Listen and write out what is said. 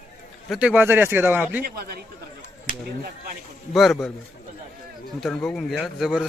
प्रत्येक बाजारी असते का दावण आपली? बरं बरं बरं बरं मित्रांनो, बघून घ्या, जबरदस्त.